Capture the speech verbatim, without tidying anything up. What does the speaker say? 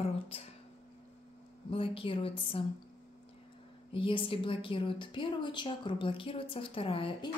Блокируется. Если блокируют первую чакру, блокируется вторая. И